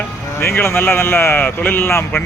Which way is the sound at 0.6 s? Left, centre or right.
Left.